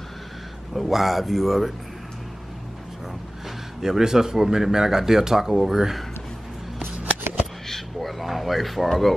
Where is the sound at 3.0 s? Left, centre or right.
Centre.